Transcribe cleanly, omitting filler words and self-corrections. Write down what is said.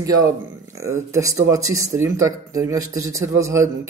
Dělal testovací stream, tak tady měl 42 zhlédnutí.